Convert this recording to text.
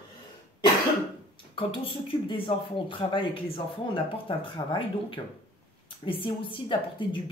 Quand on s'occupe des enfants, on travaille avec les enfants, on apporte un travail donc, mais c'est aussi d'apporter du